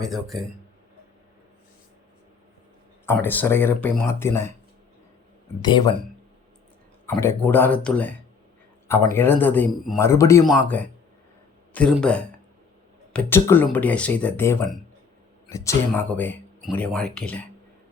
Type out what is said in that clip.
தாவீதுக்கு அவனுடைய சிறையிருப்பை மாற்றின தேவன், அவனுடைய கூடாரத்தில் அவன் இழந்ததை மறுபடியுமாக திரும்ப பெற்றுக்கொள்ளும்படியாய் செய்த தேவன் நிச்சயமாகவே உங்களுடைய வாழ்க்கையில்.